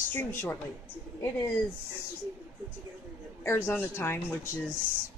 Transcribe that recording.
Stream shortly. It is Arizona time, which is